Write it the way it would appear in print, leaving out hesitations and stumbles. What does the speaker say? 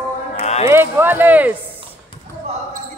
Iguales.